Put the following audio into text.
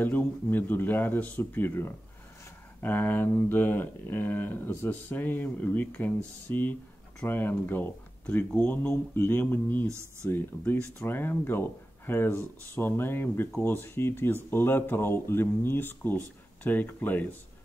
Medullaris superior. And the same we can see triangle Trigonum lemnisci. This triangle has so name because it is lateral lemniscus take place.